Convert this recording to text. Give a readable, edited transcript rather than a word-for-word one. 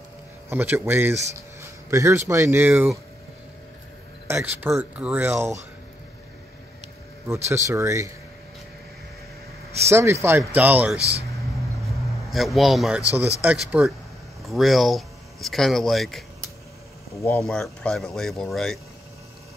How much it weighs. But here's my new Expert Grill rotisserie. $75 at Walmart. So this Expert Grill is kind of like a Walmart private label, right?